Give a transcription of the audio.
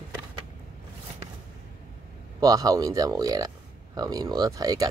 不過後面就冇嘢啦，後面冇得睇格。